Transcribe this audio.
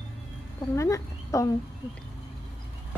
ตรงนั้นอะตรง